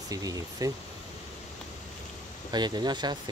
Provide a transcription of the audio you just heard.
City xwb. Ho yog cov nyob sab xeev.